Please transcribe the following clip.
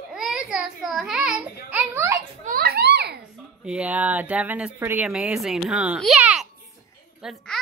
Blues are for him and white's for him. Yeah, Devin is pretty amazing, huh? Yes. Let's.